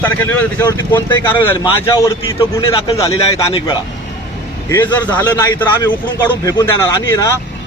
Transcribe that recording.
तारखेला त्याच्यावरती कोणताही कारवाई झाली. माझ्यावरती इथं गुन्हे दाखल झालेले आहेत अनेक वेळा. हे जर झालं नाही तर आम्ही उकरून काढून फेकून देणार. आणि ना.